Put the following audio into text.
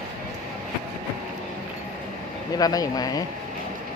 มีร้านไหนอีกไหม